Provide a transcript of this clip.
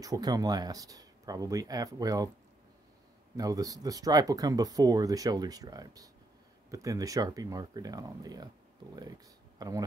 Which will come last, probably after, well, no, the stripe will come before the shoulder stripes, but then the Sharpie marker down on the legs. I don't want